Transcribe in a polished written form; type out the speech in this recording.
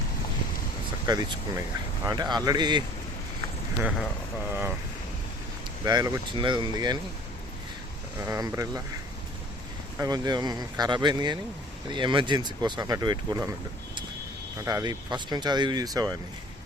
చక్కగా తెచ్చుకున్నాయి. అంటే ఆల్రెడీ బ్యాగ్లో ఒక చిన్నది ఉంది కానీ అంబ్రెల్లా అది కొంచెం ఖరాబ్ అయింది, కానీ అది ఎమర్జెన్సీ కోసం అన్నట్టు పెట్టుకున్నాను అన్నట్టు. అంటే అది ఫస్ట్ నుంచి అది యూజ్ చేసేవాడిని.